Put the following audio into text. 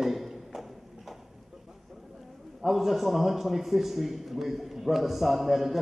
I was just on 125th Street with Brother Sa Neter.